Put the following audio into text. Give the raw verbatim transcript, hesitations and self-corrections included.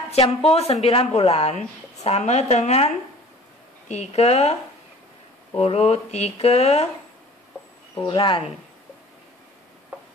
Campur sembilan bulan sama dengan tiga puluh tiga bulan.